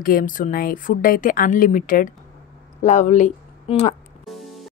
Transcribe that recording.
Games ఉన్నాయి. Food అయితే unlimited. Lovely.